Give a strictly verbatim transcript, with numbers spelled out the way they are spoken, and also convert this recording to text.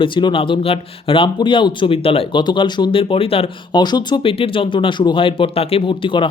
পড়েছিল নাদনঘাট রামপুরিয়া উচ্চ বিদ্যালয়। গতকাল সন্ধ্যের পরই তার অসহ্য পেটের যন্ত্রণা শুরু হয়। এরপর তাকে ভর্তি করা।